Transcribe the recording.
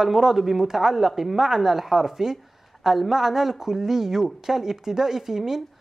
Vel muradu bi muta'allaqi ma'nel harfi el ma'nel kulliyyu kel ibtidai fi min.